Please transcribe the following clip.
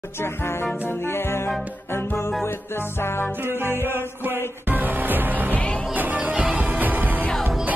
Put your hands in the air and move with the sound. Do the earthquake.